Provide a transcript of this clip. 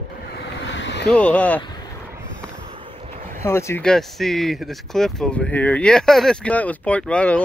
Cool, huh? I'll let you guys see this cliff over here. Yeah, this guy was parked right